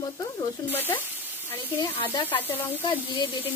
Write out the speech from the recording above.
মতো রসুন বাটা, আর এখানে আদা, কাঁচা লঙ্কা, জিরে বেটে।